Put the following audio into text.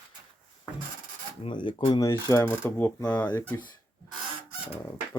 Коли наїжджає мотоблок на якусь.